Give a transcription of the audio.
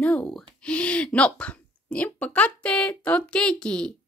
No. Nope. Din păcate, tot Keiki.